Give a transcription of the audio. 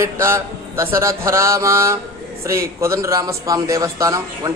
Dasharatha Rama Shri Kodandarama Swamy Devasthanam.